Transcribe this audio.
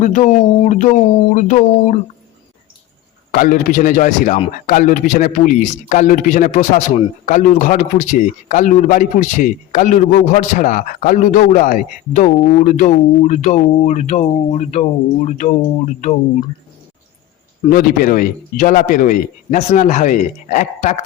দৌড় দৌড় দৌড়। কাল্লুর পিছনে জয় শ্রীরাম, কাল্লুর পিছনে পুলিশ, কাল্লুর পিছনে প্রশাসন, কাল্লুর ঘর পুড়ছে, কাল্লুর বাড়ি পুড়ছে, কাল্লুর বউ ঘর ছাড়া, কাল্লু দৌড়ায়, দৌড় দৌড় দৌড় দৌড় দৌড় দৌড় দৌড়। নদী পেরোয়, জলা পেরোয়, ন্যাশনাল হাইওয়ে, এক টাক।